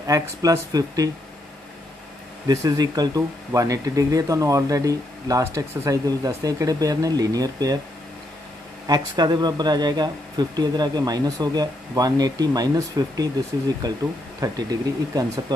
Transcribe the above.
X plus 50, this is equal to 180 degree۔ تہانوں already last exercise دے وچ دسدے کیہڑے پیئر نیں، linear pair. X کاہدے برابر آ جائے گا؟ 50 ادھر آ کے مائنس ہو گیا، 180 minus 50، this is equal to 30 degree۔ اک آنسر۔